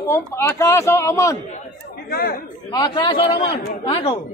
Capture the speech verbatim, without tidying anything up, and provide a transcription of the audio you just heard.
आकाश और अमन, आकाश और अमन कहाँ गो?